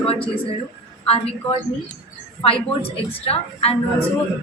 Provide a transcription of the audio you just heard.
Record చేశాడు. ఆ రికార్డ్ని 5 boards extra and also.